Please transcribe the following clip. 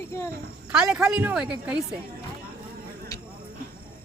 ખાલી ખાલી ન હોય, કંઈક કહીશે.